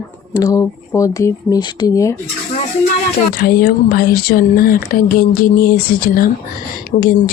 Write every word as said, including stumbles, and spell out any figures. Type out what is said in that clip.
ধূপ প্রদীপ মিষ্টি দিয়ে। তো যাই হোক, ভাইয়ের জন্য একটা গেঞ্জি নিয়ে এসেছিলাম। গেঞ্জি।